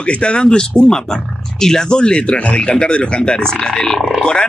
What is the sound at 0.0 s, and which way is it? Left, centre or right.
Speech, left.